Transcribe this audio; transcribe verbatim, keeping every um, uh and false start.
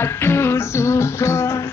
Aku suka.